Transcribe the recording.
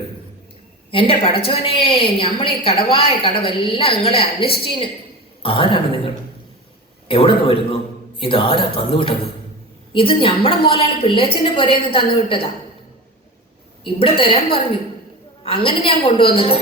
എന്റെ പടച്ചോനെ, ഞമ്മളീ കടവായ കടവെല്ലാം നിങ്ങളെ അന്വേഷിച്ചീന്. ആരാണ് നിങ്ങൾ? എവിടെ നിന്ന് വരുന്നു? ഇതാരാ തന്നുവിട്ടത്? ഇത് ഞമ്മടെ മോലാളി പിള്ളേച്ചന്റെ പുരേന്ന് തന്നു വിട്ടതാ. ഇവിടെ തരാൻ പറഞ്ഞു, അങ്ങനെ ഞാൻ കൊണ്ടുവന്നതാ.